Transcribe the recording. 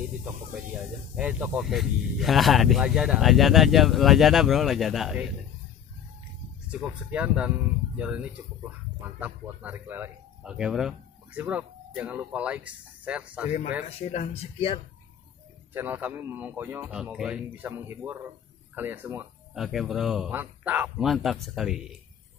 Di Tokopedia aja. Tokopedia. Lazada. Lazada aja, Lazada bro, Lazada. Oke. Cukup sekian dan joran ini cukuplah mantap buat narik lele. Oke bro. Makasih bro. Jangan lupa like, share, subscribe. Terima kasih dan sekian. Channel kami Momong Konyol. Semoga ini bisa menghibur kalian semua. Oke bro. Mantap. Mantap sekali.